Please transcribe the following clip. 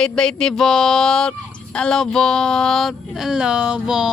Bait-bait ni Volt. Hello, Volt. Hello, Volt.